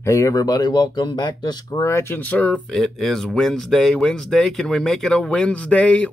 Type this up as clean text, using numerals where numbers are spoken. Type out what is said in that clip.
Hey everybody, welcome back to Scratch and Surf. It is Wednesday. Wednesday, can we make it a Wednesday?